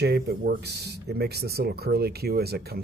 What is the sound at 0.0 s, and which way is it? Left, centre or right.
Speech, right.